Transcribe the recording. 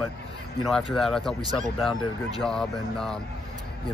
But, you know, after that, I thought we settled down, did a good job, and, you